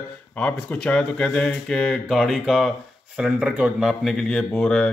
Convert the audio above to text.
आप इसको चाहे तो कह दें कि गाड़ी का सिलेंडर को नापने के लिए बोर है।